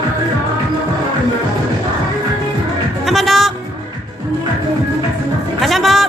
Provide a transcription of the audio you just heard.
한 번 더. 다시 한 번.